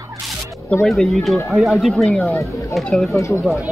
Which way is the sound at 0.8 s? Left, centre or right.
Centre.